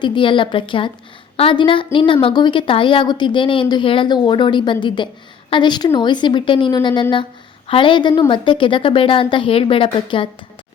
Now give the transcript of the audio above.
ತಿದ್ದೀಯಲ್ಲ ಪ್ರಖ್ಯಾತ್. ಆ ದಿನ ನಿನ್ನ ಮಗುವಿಗೆ ತಾಯಿಯಾಗುತ್ತಿದ್ದೇನೆ ಎಂದು ಹೇಳಲು ಓಡೋಡಿ ಬಂದಿದ್ದೆ. ಅದೆಷ್ಟು ನೋಯಿಸಿಬಿಟ್ಟೆ ನೀನು ನನ್ನನ್ನು. ಹಳೆಯದನ್ನು ಮತ್ತೆ ಕೆದಕಬೇಡ ಅಂತ ಹೇಳಬೇಡ ಪ್ರಖ್ಯಾತ್.